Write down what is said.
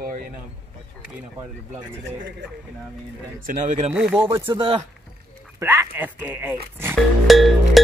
For, you know, being a part of the vlog today. You know what I mean? So now we're gonna move over to the black FK8.